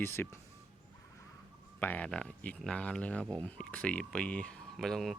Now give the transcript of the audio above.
28อ่ะ อีกนานเลยนะครับผม อีก4 ปี ไม่ต้อง